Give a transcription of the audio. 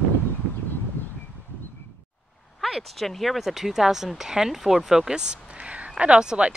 Hi, it's Jen here with a 2010 Ford Focus. I'd also like